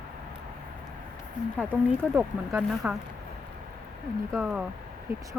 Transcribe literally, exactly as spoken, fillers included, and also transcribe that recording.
ค่ะ ตรงนี้ก็ดกเหมือนกันนะคะ อันนี้ก็พริกช่อ